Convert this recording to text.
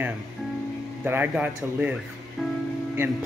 That I got to live in.